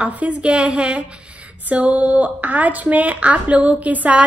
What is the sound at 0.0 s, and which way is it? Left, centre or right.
A woman's voice, right.